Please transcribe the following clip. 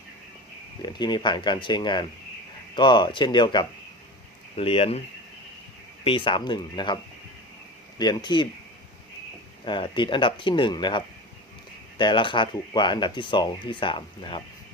เหรียญที่ไม่ผ่านการใช้งาน ก็เช่นเดียวกับ เหรียญ ปี 31 นะครับ เหรียญที่ ติดอันดับที่ 1 นะครับ แต่ราคาถูกกว่าอันดับที่ 2 ที่ 3 นะครับ